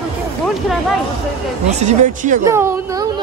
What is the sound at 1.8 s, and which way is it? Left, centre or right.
Speech, right.